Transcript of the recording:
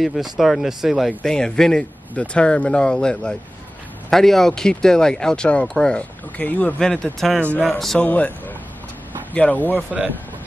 Even starting to say like they invented the term and all that. Like, how do y'all keep that like out y'all crowd? Okay, you invented the term now, so what? You got an award for that?